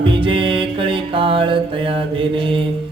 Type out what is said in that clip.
बीजे कळी काळ तया भेने.